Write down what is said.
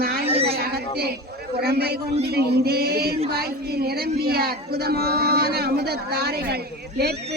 நாள்முதல் அகத்தே புறம்பை கொண்டு நின்றேன் வாய்த்து நிரம்பிய அற்புதமான அமுதத்தாரைகள்.